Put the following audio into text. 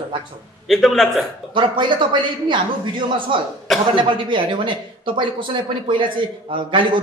लाग्छ? एकदम लाग्छ। तर पहिला तपाईँले पनि हाम्रो भिडियोमा छ, खबर नेपाल टिभी हेऱ्यो भने तपाईँले कसैलाई पनि पहिला चाहिँ गाली।